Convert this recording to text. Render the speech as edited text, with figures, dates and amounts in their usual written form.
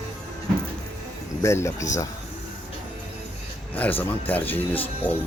Bella Pizza. Her zaman tercihimiz olmalı.